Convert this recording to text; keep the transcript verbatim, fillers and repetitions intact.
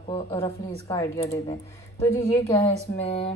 आपको रफली इसका आइडिया दे दें। तो जी ये क्या है इसमें?